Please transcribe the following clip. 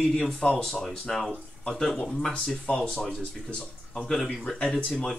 Medium file size. Now, I don't want massive file sizes because I'm going to be editing my